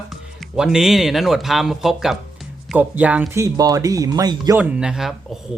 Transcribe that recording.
วันนี้เนี่ยน้าหนวดพามาพบกับกบยางที่ body ไม่ย่นนะครับ โอ้โห